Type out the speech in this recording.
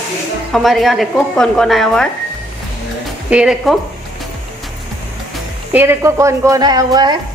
हमारे यहाँ देखो कौन कौन आया हुआ है, ये देखो, ये देखो कौन कौन आया हुआ है।